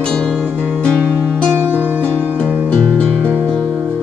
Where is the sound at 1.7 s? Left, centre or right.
Right.